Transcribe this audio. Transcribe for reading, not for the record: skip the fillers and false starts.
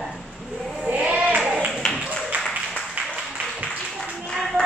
Yes! Never.